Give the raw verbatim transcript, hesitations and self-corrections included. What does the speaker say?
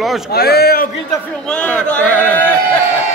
Lógico. Aê, alguém tá filmando, aê!